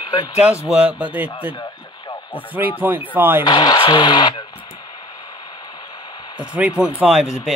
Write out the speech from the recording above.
It does work, but the 3.5 isn't too... The 3.5 is a bit